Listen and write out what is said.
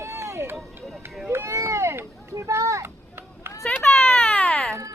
1, 출발! 출발!